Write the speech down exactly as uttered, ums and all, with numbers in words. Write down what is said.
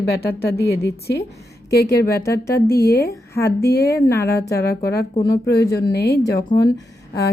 ব্যাটারটা দিয়ে দিচ্ছি। কেকের ব্যাটারটা দিয়ে হাত দিয়ে নাড়াচাড়া করার কোনো প্রয়োজন নেই। যখন